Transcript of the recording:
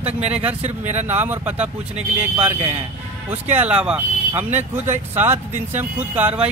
तक मेरे घर सिर्फ मेरा नाम और पता पूछने के लिए एक बार गए हैं। उसके अलावा हमने खुद 7 दिन से हम खुद कार्रवाई।